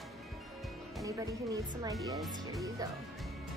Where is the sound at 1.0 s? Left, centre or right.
Centre.